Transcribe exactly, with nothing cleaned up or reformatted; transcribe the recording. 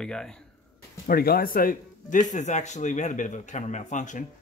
We go. Alrighty guys, so this is actually, we had a bit of a camera malfunction.